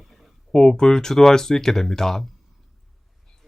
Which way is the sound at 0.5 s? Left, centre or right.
Centre.